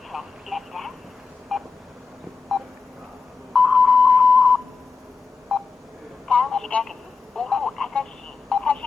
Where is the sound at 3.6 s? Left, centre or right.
Centre.